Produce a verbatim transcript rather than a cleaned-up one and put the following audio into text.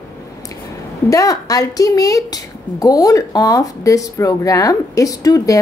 The ultimate goal of this program is to